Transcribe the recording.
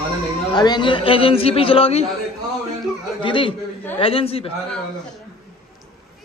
अब एजेंसी पे चलोगी दीदी, एजेंसी पे।